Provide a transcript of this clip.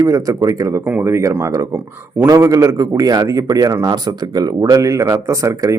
தீவிரத்தை குறைக்கிறதுக்கும் உதவிகரமாக இருக்கும். உணவுகள் இருக்கக்கூடிய அதிகப்படியான நார்சத்துக்கள் உடலில் இரத்த சர்க்கரை